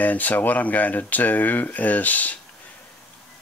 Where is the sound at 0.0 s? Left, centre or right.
Left.